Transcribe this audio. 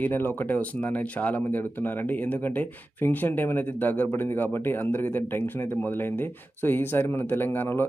ఈ నెల ఒకటే వస్తుందని చాలామంది అడుగుతున్నారండి. ఎందుకంటే ఫంక్షన్ టైం అనేది దగ్గర పడింది కాబట్టి అందరికైతే టెన్షన్ అయితే మొదలైంది. సో ఈసారి మన తెలంగాణలో